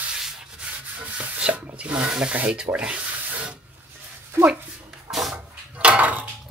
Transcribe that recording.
Zo, laat die maar lekker heet worden. Mooi.